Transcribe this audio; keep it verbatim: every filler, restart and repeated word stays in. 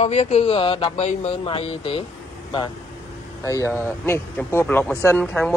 វាគឺដប់បីម៉ឺនម៉ៃទេបាទហើយនេះចំពោះប្លុកម៉ាស៊ីនខាងមុខ។